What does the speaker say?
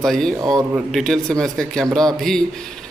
बताइए और डिटेल से मैं इसका कैमरा भी।